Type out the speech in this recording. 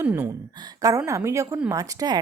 নুন, কারণ আমি যখন মাছটা